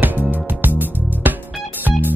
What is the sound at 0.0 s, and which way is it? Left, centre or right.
Music, right.